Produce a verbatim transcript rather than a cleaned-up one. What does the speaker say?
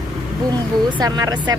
Bumbu sama resep.